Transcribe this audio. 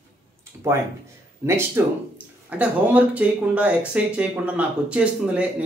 Point. Next అంటే homework చేయకుండా, exercise చేయకుండా నాకు వచ్చేస్తుందిలే,